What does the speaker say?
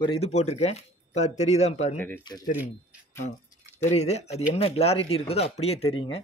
ஒரு இது போட்டிருக்கேன். தெரியுதா பாருங்க. தெரியுங்க. தெரியுது. அது என்ன கிளாரிட்டி இருக்குதோ அப்படியே தெரியுங்க.